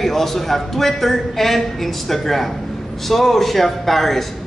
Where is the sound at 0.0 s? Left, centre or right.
Centre.